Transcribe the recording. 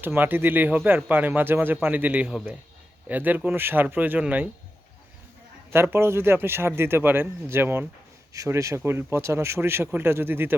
মাটি দিলেই হবে আর পানি মাঝে মাঝে পানি দিলেই হবে। এদের কোনো সার প্রয়োজন নাই। তারপরেও যদি আপনি সার দিতে পারেন, যেমন সরিষা খোল, পচানো সরিষা খোলটা যদি দিতে।